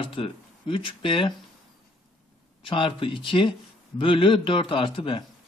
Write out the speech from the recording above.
Artı 3b çarpı 2 bölü 4 artı b.